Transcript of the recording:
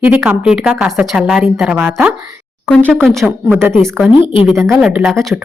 ఇది కంప్లీట్గా కాస్త చల్లారిన తర్వాత కొంచెం కొంచెం ముద్ద తీసుకొని ఈ విధంగా లడ్డులాగా.